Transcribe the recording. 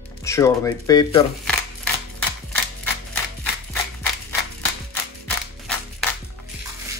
Черный пеппер.